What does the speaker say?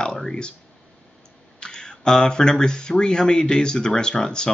Calories. For number 3, how many days did the restaurant sell